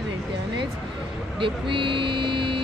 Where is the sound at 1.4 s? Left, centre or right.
Right.